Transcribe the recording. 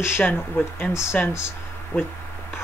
With incense, with